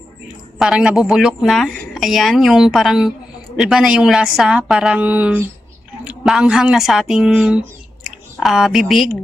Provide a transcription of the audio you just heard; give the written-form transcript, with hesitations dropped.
Parang nabubulok na. Ayan, yung parang iba na yung lasa, parang maanghang na sa ating bibig.